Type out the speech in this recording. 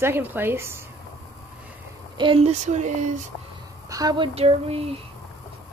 Second place. And this one is Pinewood Derby.